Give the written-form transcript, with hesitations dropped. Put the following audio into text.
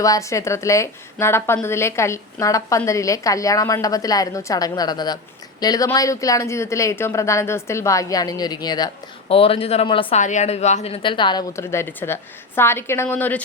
ഗുരുവായൂർ ക്ഷേത്രത്തിലെ നടപ്പന്തലിലെ കല്യാണ മണ്ഡപത്തിലായിരുന്നു ചടങ്ങ് നടന്നത്. ലളിതമായ ലുക്കിലാണ് ജീവിതത്തിലെ ഏറ്റവും പ്രധാന ദിവസത്തിൽ ഭാഗ്യ അണിഞ്ഞൊരുങ്ങിയത്. ഓറഞ്ച് നിറമുള്ള സാരിയാണ് വിവാഹ ദിനത്തിൽ താരപുത്രി ധരിച്ചത്. സാരിക്കിണങ്ങുന്ന ഒരു